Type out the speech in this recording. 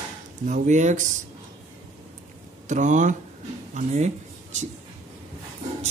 9 x, 3 અને.